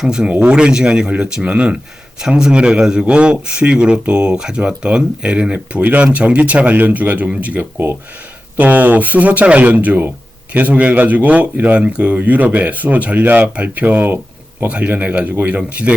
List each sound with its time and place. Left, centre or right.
0.0 s a man's voice: centre